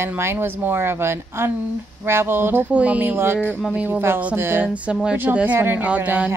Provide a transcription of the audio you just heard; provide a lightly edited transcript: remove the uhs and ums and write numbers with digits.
And mine was more of an unraveled mummy look. Hopefully your mummy will look something similar to this when you're all done.